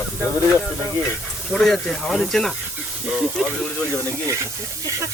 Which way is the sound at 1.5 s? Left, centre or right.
Centre.